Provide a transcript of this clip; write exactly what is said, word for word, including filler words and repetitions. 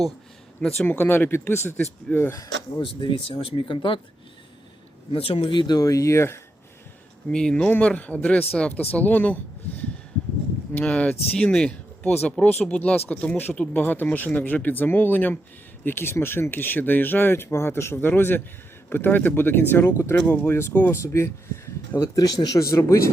На цьому каналі підписуйтесь. Е, Ось дивіться, ось мій контакт. На цьому відео є мій номер, адреса автосалону. Е, Ціни по запросу, будь ласка, тому що тут багато машинок вже під замовленням. Якісь машинки ще доїжджають, багато що в дорозі. Питайте, бо до кінця року треба обов'язково собі електричне щось зробити.